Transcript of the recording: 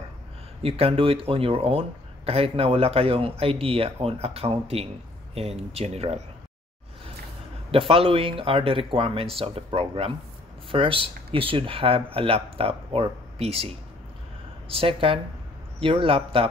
You can do it on your own kahit na wala kayong idea on accounting in general. The following are the requirements of the program. First, you should have a laptop or PC. Second, your laptop